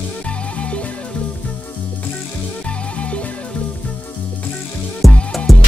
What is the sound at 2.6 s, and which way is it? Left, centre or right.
Music, left.